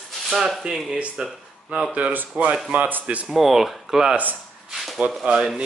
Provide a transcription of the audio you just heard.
Bad thing is that now there is quite much the small glass what I